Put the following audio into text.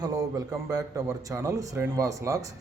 Hello, welcome back to our channel Srinivas vlogs.